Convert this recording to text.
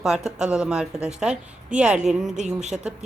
Kopartıp alalım arkadaşlar. Diğerlerini de yumuşatıp.